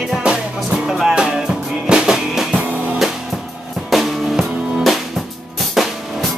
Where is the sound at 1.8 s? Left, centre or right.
Centre.